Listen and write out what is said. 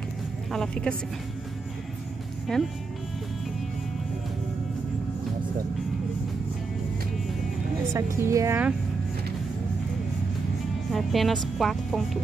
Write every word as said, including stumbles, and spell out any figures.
Ela fica assim. Tá vendo? Essa aqui é a apenas quatro ponto.